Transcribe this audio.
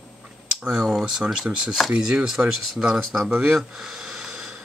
Evo, ovo su one što mi se sviđaju, u stvari što sam danas nabavio.